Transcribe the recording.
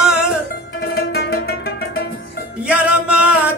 Yarama.